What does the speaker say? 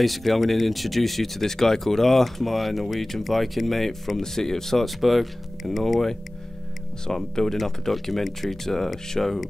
Basically, I'm going to introduce you to this guy called R, my Norwegian Viking mate from the city of Sarpsborg in Norway. So I'm building up a documentary to show